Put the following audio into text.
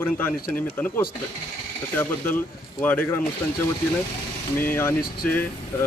पर्यंत अनिशच्या निमित्तानं पोहोचतं. तर त्याबद्दल वाडे ग्रामस्थांच्या वतीनं मी अनिशचे